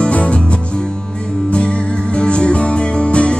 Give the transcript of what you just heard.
She news,